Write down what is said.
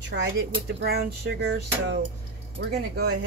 Tried it with the brown sugar, so we're going to go ahead.